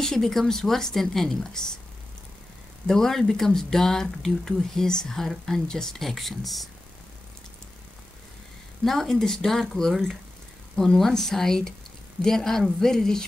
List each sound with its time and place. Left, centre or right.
0.0 s speech: centre
2.9 s speech: centre
8.8 s speech: centre